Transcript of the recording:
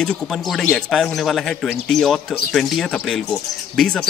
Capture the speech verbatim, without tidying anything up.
ये जो coupon code है ये एक्सपायर होने वाला है ट्वेंटी ट्वेंटी अप्रैल को, बीस अप्रैल।